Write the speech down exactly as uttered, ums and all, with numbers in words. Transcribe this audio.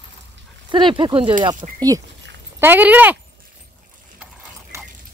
चल, हे फेकून देऊया आपण. ये टायगर, इकडे.